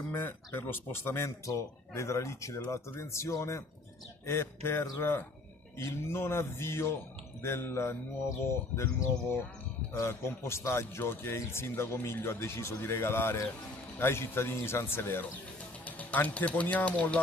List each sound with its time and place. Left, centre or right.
0.1 s a man's voice: left
9.9 s a man's voice: left
16.0 s speech: left